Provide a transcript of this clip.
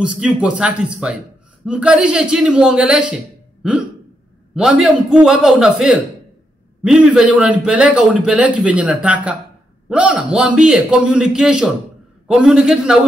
Usikii uko satisfied. Mkalishe chini, muongeleshe. Mwambie mkuu, hapa una fail. Mimi venye unanipeleka unipeleki venye nataka. Unaona? Mwambie communication. Communicate na huyo.